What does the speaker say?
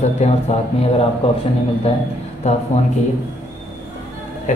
सकते हैं। और साथ में अगर आपको ऑप्शन नहीं मिलता है तो आप फ़ोन की।